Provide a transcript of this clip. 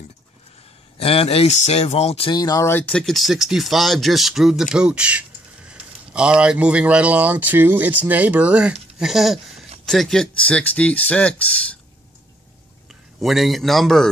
And a 17. All right, ticket 65 just screwed the pooch. All right, moving right along to its neighbor, ticket 66. Winning number.